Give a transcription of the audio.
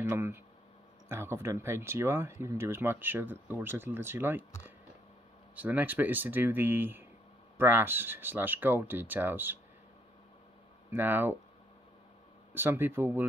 On how confident a painter you are, you can do as much or as little as you like. So the next bit is to do the brass slash gold details. Now, some people will